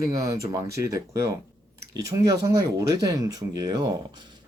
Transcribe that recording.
은 좀 망실이 됐고요. 이 총기가 상당히 오래된 총기예요.